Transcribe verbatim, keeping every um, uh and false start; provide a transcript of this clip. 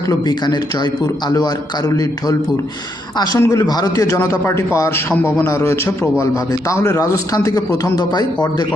বিকানের, জয়পুর, আলোয়ার, কারুলি, ঢোলপুর আসনগুলি ভারতীয় জনতা পার্টি পাওয়ার সম্ভাবনা রয়েছে প্রবলভাবে। তাহলে রাজস্থান থেকে প্রথম দফায় অর্ধেক।